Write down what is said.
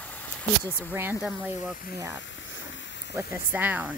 He just randomly woke me up with a sound.